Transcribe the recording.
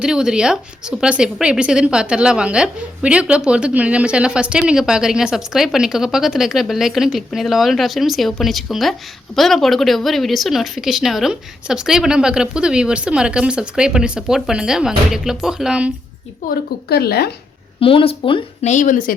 உதிரி உதிரியாக சூப்பராக செய்ய போகிறோம். எப்படி செய்யுதுன்னு பார்த்துடலாம் வாங்க. வீடியோக்குள்ளே போகிறதுக்கு முன்னாடி நம்ம சேனலை ஃபஸ்ட் டைம் நீங்கள் பார்க்குறீங்கன்னா சப்ஸ்கிரைப் பண்ணிக்கோங்க. பக்கத்தில் இருக்கிற பெல் ஐக்கனும் கிளிக் பண்ணி அதில் ஆல் ஆப்ஷனும் சேவ் பண்ணி வச்சுக்கோங்க. அப்போ தான் நான் போடக்கூடிய ஒவ்வொரு வீடியோஸும் நோட்டிஃபிகேஷனாக வரும். சப்ஸ்கிரைப் பண்ணால் பார்க்குற புது வியூவர்ஸும் மறக்காமல் சப்ஸ்கிரைப் பண்ணி சப்போர்ட் பண்ணுங்கள். வாங்க வீடியோக்குள்ளே போகலாம். இப்போ ஒரு குக்கரில் 3 ஸ்பூன் நெய் வந்து.